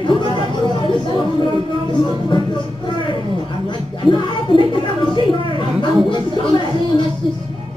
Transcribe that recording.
No, I have to make this out the sheet. I don't want to I'm saying that's just.